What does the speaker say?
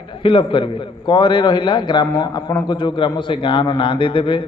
Fill up କରିବେ। କରେ ରହିଲା ଗ୍ରାମ, ଆପଣଙ୍କ ଯେଉଁ ଗ୍ରାମ ସେ ଗାଁର ନାଁ ଦେଇଦେବେ।